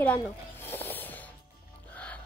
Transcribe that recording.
Grano.